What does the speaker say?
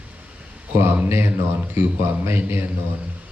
ความแน่นอนคือความไม่แน่นอน